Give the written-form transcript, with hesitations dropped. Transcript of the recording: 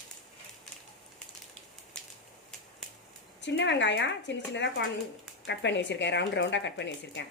சின்ன வெங்காயம் சின்ன சின்னதாக கட் பண்ணி வச்சுருக்கேன், ரவுண்ட் ரவுண்டாக கட் பண்ணி வச்சுருக்கேன்.